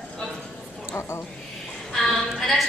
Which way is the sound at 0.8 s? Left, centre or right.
Left.